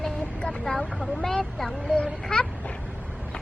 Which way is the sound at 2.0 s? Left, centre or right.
Left.